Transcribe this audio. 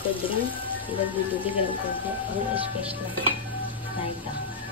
इधर दूध भी गर्म कर दिया और स्पेशल रायता।